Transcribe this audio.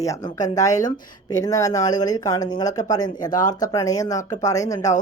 നമുക്ക് എന്തായാലും വരുന്ന നാളുകളിൽ കാണാം. നിങ്ങളൊക്കെ പറയും യഥാർത്ഥ പ്രണയം എന്നൊക്കെ പറയുന്നുണ്ടാവും.